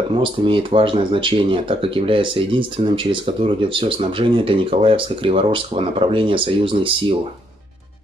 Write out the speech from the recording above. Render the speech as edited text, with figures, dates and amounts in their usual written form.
Мост имеет важное значение, так как является единственным, через который идет все снабжение для Николаевско-Криворожского направления союзных сил.